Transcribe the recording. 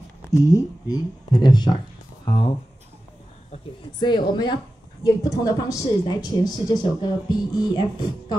E, B and F sharp. 好。所以我们要有不同的方式来诠释这首歌 B E F。